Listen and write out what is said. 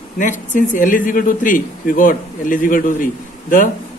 Next, since L is equal to 3, we got L is equal to 3. The